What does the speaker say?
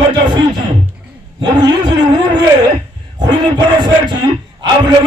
Batafiti mubuyinzili bubwe khuli muprofeti abula.